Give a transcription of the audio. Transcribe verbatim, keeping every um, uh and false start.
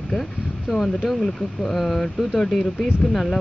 இருக்குது. ஸோ வந்துட்டு உங்களுக்கு டூ தேர்ட்டி ருபீஸ்க்கு நல்லா.